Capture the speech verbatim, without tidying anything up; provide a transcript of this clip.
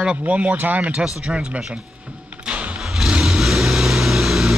It up one more time and test the transmission.